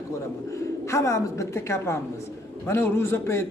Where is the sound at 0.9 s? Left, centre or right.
Left.